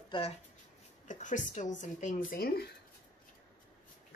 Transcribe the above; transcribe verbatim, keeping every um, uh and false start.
The, the crystals and things in.